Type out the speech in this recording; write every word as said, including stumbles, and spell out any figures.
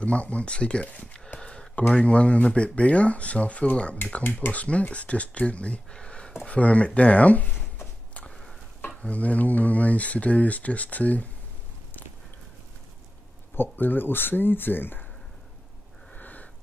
Them up once they get growing one and a bit bigger. So I'll fill that with the compost mix, just gently firm it down, and then all that remains to do is just to pop the little seeds in.